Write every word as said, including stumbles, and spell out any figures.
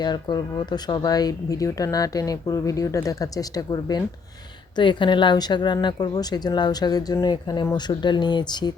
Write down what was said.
Share করব। তো সবাই ভিডিওটা না টেনে পুরো ভিডিওটা দেখার চেষ্টা করবেন। তো এখানে লাউ শাক রান্না করব, সেই জন্য লাউ শাকের জন্য এখানে মসুর ডাল নিয়েছি।